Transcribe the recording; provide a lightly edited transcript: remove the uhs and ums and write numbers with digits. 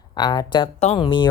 อาจจะต้องมี